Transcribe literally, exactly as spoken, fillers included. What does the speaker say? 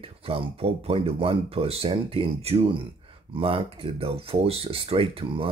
from four point one percent in June marked the fourth straight month.